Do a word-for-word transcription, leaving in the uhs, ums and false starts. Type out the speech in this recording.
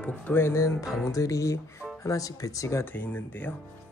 복도에는 방들이 하나씩 배치가 돼 있는데요.